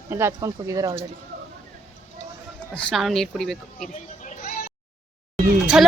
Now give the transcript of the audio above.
ಎಲ್ಲ ಹತ್ಕೊಂಡು ಹೋಗಿದ್ದಾರೆ ಆಲ್ರೆಡಿ. ಫಸ್ಟ್ ನಾನು ನೀರು ಕುಡಿಬೇಕು, ಇರಿ. ಚಲೋ.